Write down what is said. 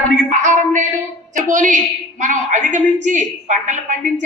ఆహారం లేదు చెప్పుకొని మనం అధిగమించి పంటలు పండించ.